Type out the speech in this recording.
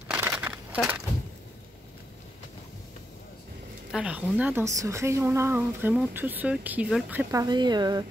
Alors, on a dans ce rayon-là, hein, vraiment tous ceux qui veulent préparer.